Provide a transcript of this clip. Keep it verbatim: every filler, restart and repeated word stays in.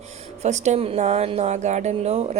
First time నా నా గార్డెన్లో.